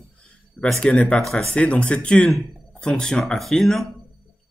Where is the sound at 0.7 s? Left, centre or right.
Centre.